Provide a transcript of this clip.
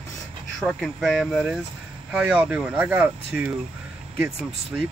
Trucking fam, that is. How y'all doing? I got to get some sleep.